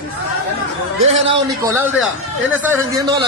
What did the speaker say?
Dejen a don Nicolás, vea. Él está defendiendo a la